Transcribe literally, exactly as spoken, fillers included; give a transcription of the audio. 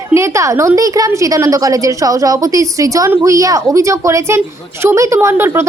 নেতা নন্দীগ্রাম সীতানন্দ কলেজের সহসভাপতি সৃজন ভুইয়া অভিযোগ করেছেন, সুমিত মণ্ডল।